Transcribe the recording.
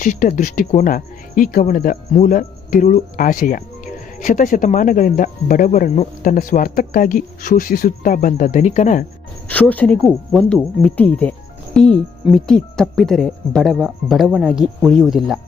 ವಿಶಿಷ್ಟ ದೃಷ್ಟಿಕೋನ ಈ ಕವನದ ಮೂಲ ತಿರುಳು ಆಶಯ. ಶತಶತಮಾನಗಳಿಂದ ಬಡವರನ್ನು ತನ್ನ ಸ್ವಾರ್ಥಕ್ಕಾಗಿ ಶೋಷಿಸುತ್ತಾ ಬಂದ ಧನಿಕನ ಶೋಷಣೆಗೂ ಒಂದು ಮಿತಿ ಇದೆ. ಈ ಮಿತಿ ತಪ್ಪಿದರೆ ಬಡವ ಬಡವನಾಗಿ ಉಳಿಯುವುದಿಲ್ಲ.